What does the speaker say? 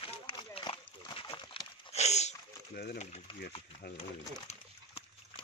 இந்த இதில்.